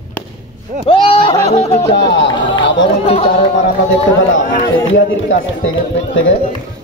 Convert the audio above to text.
আবারও একটি চারের মার আমরা দেখতে পেলাম জিয়াদির কাছ থেকে।